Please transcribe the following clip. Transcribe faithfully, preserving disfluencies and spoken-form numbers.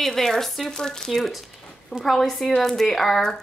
They are super cute. You can probably see them. They are